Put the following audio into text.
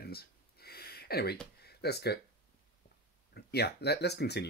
Anyway, let's go. Yeah, let's continue.